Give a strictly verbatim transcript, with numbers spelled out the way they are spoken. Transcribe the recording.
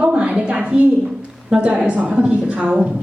ป้าหมายในการที่เราจะไปสอนพระคัมภีร์กับเขา